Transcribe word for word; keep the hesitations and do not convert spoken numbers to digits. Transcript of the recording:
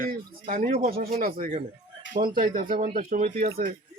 স্থানীয় প্রশাসন আছে এখানে, পঞ্চায়েত আছে, পঞ্চায়েত সমিতি আছে।